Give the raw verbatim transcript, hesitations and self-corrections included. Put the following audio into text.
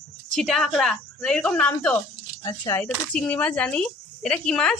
ছিটা হাকড়া, এরকম নাম তো। আচ্ছা, এটা তো চিংড়ি মাছ জানি, এটা কি মাছ?